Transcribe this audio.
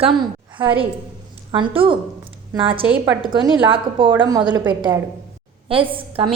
Come Hari అంటూ నా చేయి పట్టుకుని లాక్కుపోవడం మొదలుపెట్టాడు. Yes, coming.